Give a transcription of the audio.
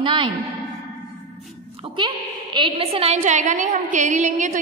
9। Okay, 8 में से 9 जाएगा नहीं, हम कैरी लेंगे तो।